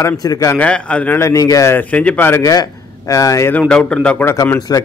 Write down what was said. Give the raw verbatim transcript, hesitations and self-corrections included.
ஆரம்பிச்சிருக்காங்க. அதனால் நீங்கள் செஞ்சு பாருங்கள். எதுவும் டவுட் இருந்தால் கூட கமெண்ட்ஸில்.